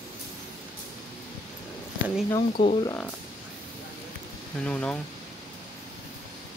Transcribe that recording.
อันนี้น้องโคล่า นู่นน้อง